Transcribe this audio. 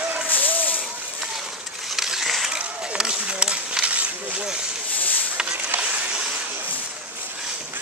Thank you, Noah. Good work.